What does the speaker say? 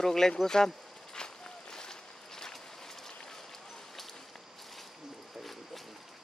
រកលែងគួរសម។